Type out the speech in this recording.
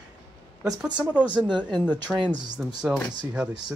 Let's put some of those in the trains themselves and see how they sit.